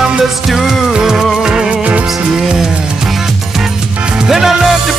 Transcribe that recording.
The stoops, yeah. And I love to